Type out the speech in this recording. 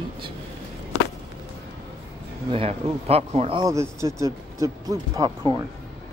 They have, ooh, popcorn. Oh, the blue popcorn.